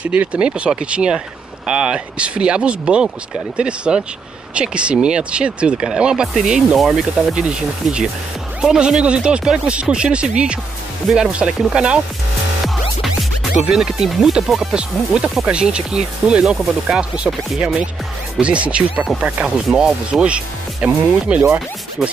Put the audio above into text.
Dele também, pessoal, que tinha esfriava os bancos, cara. Interessante. Tinha aquecimento, tinha tudo, cara. É uma bateria enorme que eu tava dirigindo aquele dia. Falou, meus amigos, então espero que vocês curtiram esse vídeo. Obrigado por estar aqui no canal. Tô vendo que tem muita pouca gente aqui no leilão comprando carros, pessoal, porque realmente os incentivos para comprar carros novos hoje é muito melhor que você.